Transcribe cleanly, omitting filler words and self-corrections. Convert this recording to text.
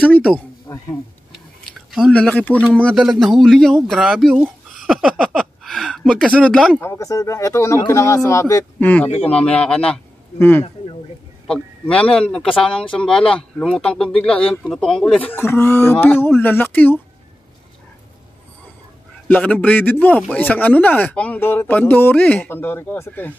Isang ito. Ang lalaki po ng mga dalag na huli niya, oh. Grabe, oh. Magkasunod lang. Ang magkasunod lang. Ito una ko pinama sumabit. Sabi ko mamaya ka na. Pag maya maya nagkasama ng isang bala, lumutang tong bigla, ayan, pinutukan ko ulit. Grabe, oh. Lalaki, oh. Laki ng braided mo. Isang ano na. Pandori to. Pandori. Oh, pandori ko kasi ito eh.